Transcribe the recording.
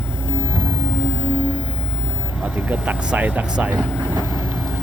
มาถึงก็ตักใส่ตักใส่